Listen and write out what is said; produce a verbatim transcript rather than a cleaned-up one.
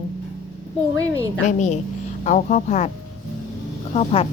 ปูไม่มีจ้ะ ไม่มี เอาข้าวผัด ข้าวผัด